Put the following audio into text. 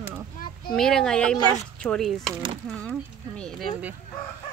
Miren, ahí hay más chorizo. Miren, ve.